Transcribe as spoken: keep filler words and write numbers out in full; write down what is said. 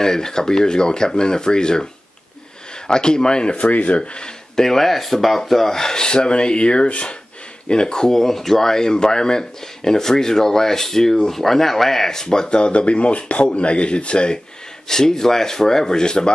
A couple years ago and kept them in the freezer. I keep mine in the freezer. They last about uh, seven, eight years in a cool, dry environment. In the freezer, they'll last you, well, not last, but uh, they'll be most potent, I guess you'd say. Seeds last forever, just about.